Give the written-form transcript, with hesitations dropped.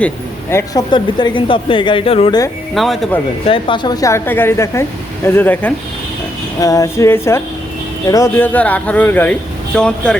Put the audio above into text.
এক সপ্তাহের ভিতরে কিন্তু আপনি এই গাড়িটা রোডে নামাইতে পারবেন। তাই পাশাপাশি আরেকটা গাড়ি দেখাই, এই যে দেখেন সিএইচআর, এটাও 2018-র গাড়ি, চমৎকার।